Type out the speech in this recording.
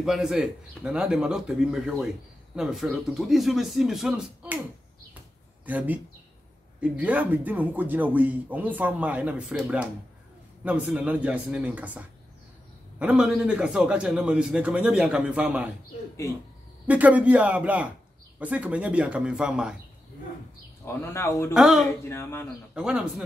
Nipa ne sɛ Nana de ma dɔkta bi mmɛhwɛ wɔ yi, na mefrɛ dɔkta nti ɔde nsuo bɛsi me so nam sɛ daabi, edua a mede me ho kɔgyina hɔ yi ɔmo mfa mmaa. Na mefrɛ bra no na mese Nana gye ase ne ne nkasa. Nana ma no ne ne kasa, ɔka kyerɛ Nana ma no si na nka manya bi anka memfa mmaa. Meka biribiara bra, ɔsɛ nka manya bi anka memfa mmaa. Ɔno na wode wo gyina ama no. Ɛhɔ na mese.